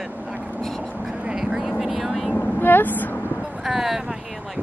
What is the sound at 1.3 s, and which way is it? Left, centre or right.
Vehicle, centre.